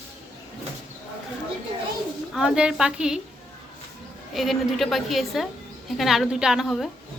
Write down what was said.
আমাদের পাখি এখানে দুটো পাখি এসে, এখানে আরও দুটো আনা হবে।